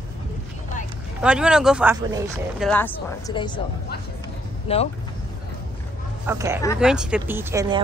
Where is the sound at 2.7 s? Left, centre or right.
Centre.